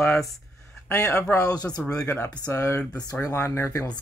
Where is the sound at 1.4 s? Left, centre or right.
Left.